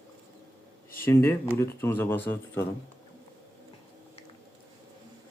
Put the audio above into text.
Şimdi Bluetooth'umuza basılı tutalım.